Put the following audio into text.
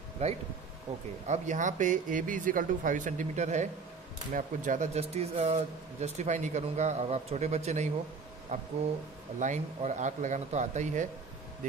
Right. Okay, अब यहाँ पे AB is equal to 5 centimetre है। मैं आपको ज़्यादा जस्टिफाई नहीं करूँगा, अब आप छोटे बच्चे नहीं हो, आपको लाइन और आर्क लगाना तो आता ही है।